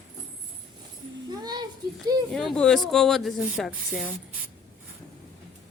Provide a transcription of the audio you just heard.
Нарешті ти. І обов'язкова дезінфекція.